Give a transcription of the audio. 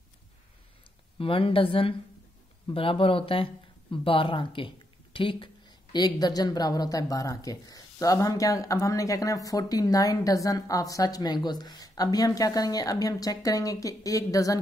1 dozen बराबर होता है 12 के, ठीक, एक दर्जन बराबर होता है 12 के। तो अब हमने क्या करना है, 49 dozen of such mangoes. अभी हम क्या करेंगे, अभी हम चेक करेंगे कि एक डजन।